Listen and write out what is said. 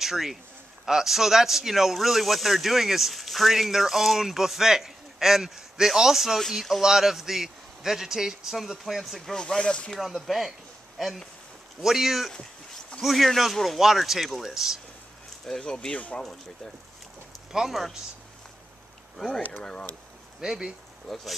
Tree. So that's, you know, really what they're doing is creating their own buffet. And they also eat a lot of the vegetation, some of the plants that grow right up here on the bank. And who here knows what a water table is? There's little beaver paw marks right there. Paw marks. Am I right or am I wrong? Maybe. It looks like.